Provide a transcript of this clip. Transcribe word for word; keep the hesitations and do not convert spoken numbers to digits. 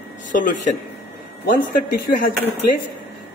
Solution. Once the tissue has been placed,